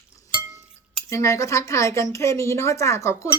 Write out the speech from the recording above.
ยังไงก็ทักทายกันแค่นี้เนาะจ้าขอบคุณ